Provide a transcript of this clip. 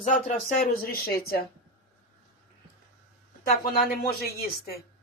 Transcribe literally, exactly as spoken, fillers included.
Завтра все розрішиться. Так вона не може їсти.